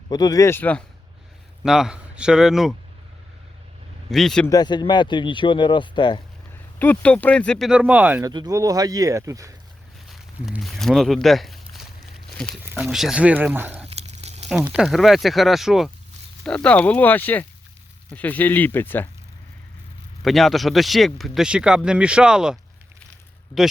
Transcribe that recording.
Отут вічно на ширину 8-10 метрів нічого не росте. Тут то в принципі нормально, тут волога є. Тут воно тут де. А ну, зараз вирвемо. О, та рветься хорошо. Та да, волога ще, ось ще ліпиться. Понятно, що дощика б не мішало. Дощ.